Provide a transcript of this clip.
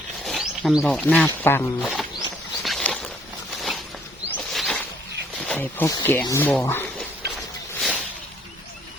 น้ำเลาะหน้าปัง ได้พอแกงบ่